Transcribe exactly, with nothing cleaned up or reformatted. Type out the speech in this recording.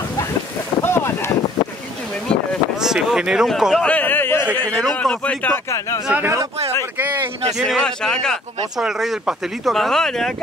Se generó un conflicto. Se generó un conflicto. No, no, no, no puedo porque es inocente. Que se vaya acá. ¿Vos sos el rey del pastelito acá? Más vale acá.